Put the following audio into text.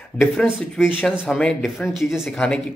Different situations हमें different चीज़ें सिखाने की।